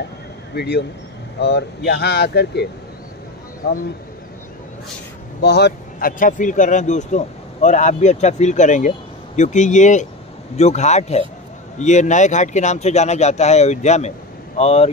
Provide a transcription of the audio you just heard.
Video में। और यहाँ आकर के हम बहुत अच्छा फील कर रहे हैं दोस्तों, और आप भी अच्छा फील करेंगे क्योंकि ये जो घाट है ये नए घाट के नाम से जाना जाता है अयोध्या में। और।